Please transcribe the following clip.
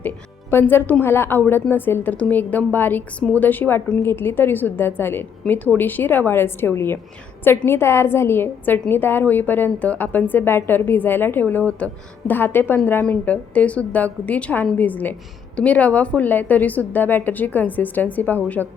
पण जर तुम्हाला आवडत नसेल तर तुम्ही एकदम बारीक स्मूद अशी वाटून घेतली तरीसुद्धा चालेल. मी थोडीशी रवाळच ठेवली आहे. चटणी तयार झाली आहे. चटणी तयार होईपर्यंत आपण जे बॅटर भिजायला ठेवलं होतं 10 ते 15 मिनटं, ते सुद्धा अगदी छान भिजले. तुम्ही रवा फुललाय तरीसुद्धा बॅटरची कन्सिस्टन्सी पाहू शकता.